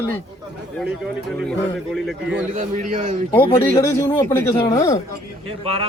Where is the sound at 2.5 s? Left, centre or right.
Right.